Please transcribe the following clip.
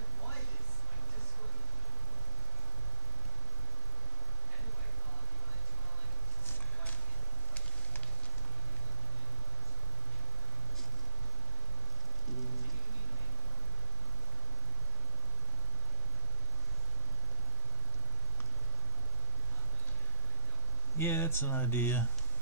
Yeah, that's an idea.